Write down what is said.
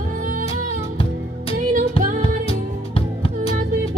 Ain't nobody loves me.